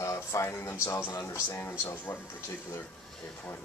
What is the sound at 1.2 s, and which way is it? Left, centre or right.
Speech, left.